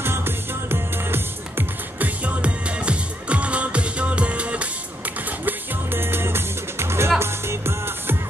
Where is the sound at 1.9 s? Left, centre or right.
Right.